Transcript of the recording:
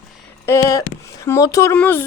Motorumuz.